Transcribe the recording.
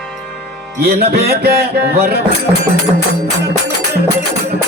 ಏನ ಬೇಕ ವರ.